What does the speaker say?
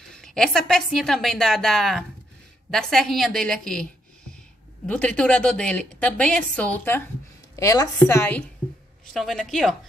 Essa pecinha também da serrinha dele aqui, do triturador dele, também é solta. Ela sai. Estão vendo aqui, ó?